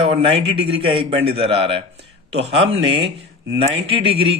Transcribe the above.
और 90 डिग्री का एक बेंड इधर आ रहा है। तो हमने 90 डिग्री।